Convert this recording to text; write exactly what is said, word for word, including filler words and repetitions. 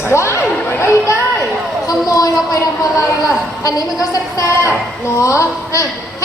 ว้ายไม่ได้ ขโมยเราไปทำอะไรล่ะ อันนี้มันก็แซ่บๆเนาะอ่ะ